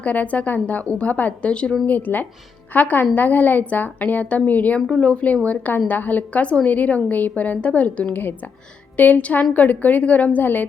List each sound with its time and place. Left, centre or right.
0.0 s a woman's voice: left
1.9 s a woman's voice: left